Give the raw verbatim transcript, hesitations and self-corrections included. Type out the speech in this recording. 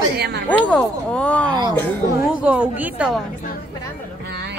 Hugo. Oh, Hugo, Huguito.